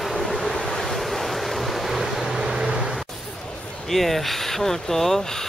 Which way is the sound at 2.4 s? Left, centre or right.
Centre.